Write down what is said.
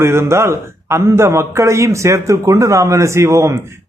இருந்தால் அந்த மக்களையும் சேர்த்து கொண்டு நாம் என்ன செய்வோம்?